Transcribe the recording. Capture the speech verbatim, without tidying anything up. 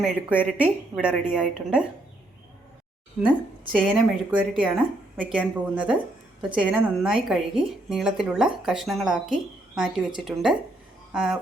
മെഴുക്കുവരട്ടി ഇവിടെ റെഡിയായിട്ടുണ്ട്. ഇന്ന് ചേന മെഴുക്കുവരട്ടിയാണ് വെക്കാൻ പോകുന്നത്. അപ്പോൾ ചേന നന്നായി കഴുകി നീളത്തിലുള്ള കഷ്ണങ്ങളാക്കി മാറ്റി വെച്ചിട്ടുണ്ട്.